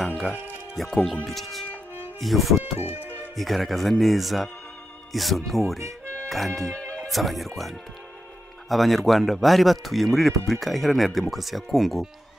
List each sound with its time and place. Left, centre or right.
0.8 s speech: centre
2.6 s speech: right
3.3 s speech: centre
5.8 s music: right
6.2 s speech: centre
6.7 s music: centre
7.1 s speech: centre